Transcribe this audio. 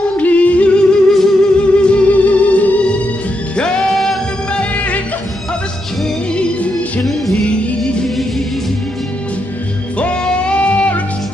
Only you can make this change in me. For it's